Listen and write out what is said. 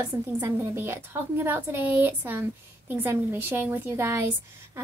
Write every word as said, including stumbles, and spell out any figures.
Some things I'm gonna be talking about today, some things I'm gonna be sharing with you guys.